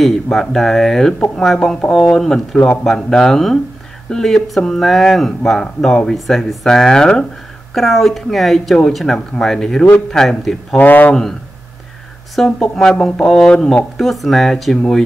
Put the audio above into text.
បាទដែលពុកម៉ែបងប្អូនមិនធ្លាប់បានដឹង លាភសំណាងបាទដ៏វិសេសវិសាលក្រោយថ្ងៃចូលឆ្នាំខ្មែរនេះរួចថែមទៀតផង។ សូមពុកម៉ែបងប្អូនមកទស្សនាជាមួយ។